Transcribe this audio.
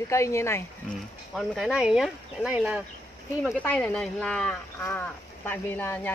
Cái cây như này. Ừ. Còn cái này nhá, cái này là khi mà cái tay này này là tại vì là nhà.